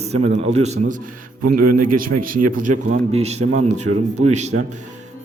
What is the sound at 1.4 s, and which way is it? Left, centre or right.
Speech, right.